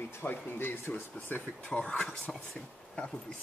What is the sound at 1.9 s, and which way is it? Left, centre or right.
Speech, centre.